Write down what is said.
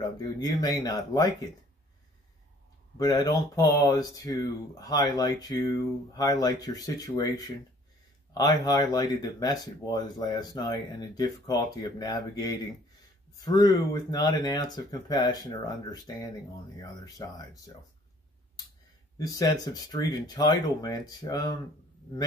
I'm doing. You may not like it, but I don't pause to highlight you, highlight your situation. I highlighted the mess it was last night and the difficulty of navigating through with not an ounce of compassion or understanding on the other side. So this sense of street entitlement may